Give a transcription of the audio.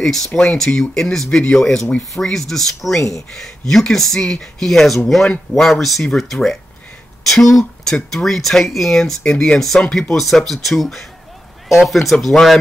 Explain to you in this video as we freeze the screen. You can see he has one wide receiver threat, 2 to 3 tight ends, and then some people substitute offensive linemen.